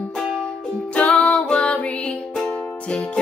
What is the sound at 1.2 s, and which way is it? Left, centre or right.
Music, left.